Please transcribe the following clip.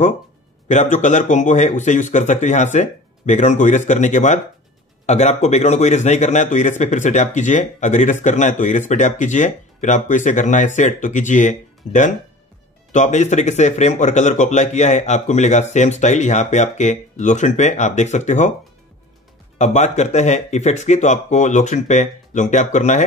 हो। फिर आप जो कलर कॉम्बो है उसे यूज कर सकते हो यहाँ से बैकग्राउंड को इरेज करने के बाद। अगर आपको बैकग्राउंड को इरेज नहीं करना है तो इरेज पे फिर से टैप कीजिए, अगर इरेज करना है तो इरेज पे टैप कीजिए। फिर आपको इसे करना है सेट तो कीजिए डन। तो आपने जिस तरीके से फ्रेम और कलर को अप्लाई किया है आपको मिलेगा सेम स्टाइल यहाँ पे आपके लॉक स्क्रीन पे आप देख सकते हो। अब बात करते हैं इफेक्ट्स की, तो आपको लॉक स्क्रीन पे लॉन्ग टैप करना है।